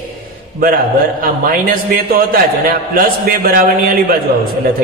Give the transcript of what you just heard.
બરાબર આ માઇનસ બે તો હતા જ અને આ પ્લસ બે બરાબરની આલી બાજુ આવશે, એટલે.